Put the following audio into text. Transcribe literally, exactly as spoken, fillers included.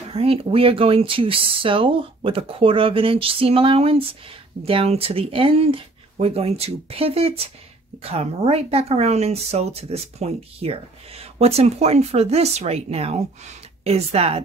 All right, we are going to sew with a quarter of an inch seam allowance down to the end. We're going to pivot, come right back around and sew to this point here. What's important for this right now is that